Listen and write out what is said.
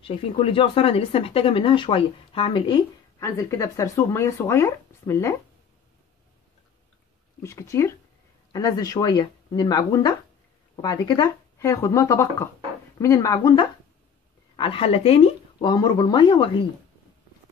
شايفين كل دي عصارة، أنا لسه محتاجه منها شوية. هعمل إيه؟ هنزل كده بسرسوب مية صغير، بسم الله، مش كتير. انزل شوية من المعجون ده، وبعد كده هاخد ما تبقى من المعجون ده على الحلة تاني وهمره بالمية واغليه.